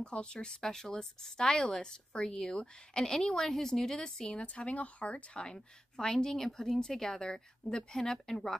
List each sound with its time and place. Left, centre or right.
0.0 s a woman's voice: left
4.4 s speech: left
5.9 s a woman's voice: centre